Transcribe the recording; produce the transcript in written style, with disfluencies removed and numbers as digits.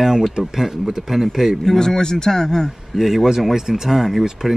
Down with the pen and paper. He wasn't wasting time, huh? Yeah, he wasn't wasting time. He was putting